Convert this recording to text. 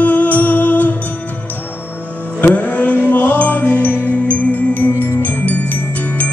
Early morning.